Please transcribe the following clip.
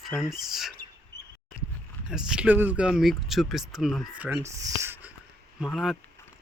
Friends, ఎక్స్క్లూజివ్గా మీకు చూపిస్తున్నాం ఫ్రెండ్స్. మన.